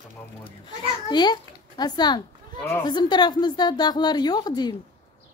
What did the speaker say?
E, Asan, bizim tarafımızda dağlar yoq deyim.